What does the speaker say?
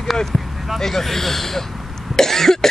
Here you go. Here you go. Here you go.